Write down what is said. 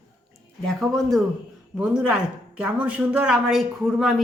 দেখো বন্ধুরা, কেমন সুন্দর আমার এই খুরমা।